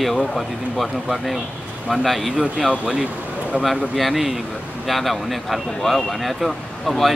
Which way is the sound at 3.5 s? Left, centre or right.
Centre.